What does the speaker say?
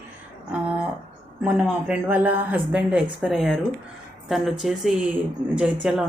మొన్న మా ఫ్రెండ్ వాళ్ళ హస్బెండ్ ఎక్స్పైర్ అయ్యారు. తను వచ్చేసి జగిత్యాల.